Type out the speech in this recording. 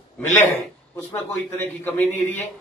मिले हैं, उसमें कोई तरह की कमी नहीं रही है।